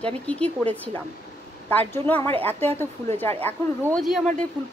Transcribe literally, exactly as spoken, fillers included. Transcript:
যে আমি কী কী করেছিলাম, তার জন্য আমার এত এত ফুল হয়েছে। আর এখন রোজই আমাদের ফুল।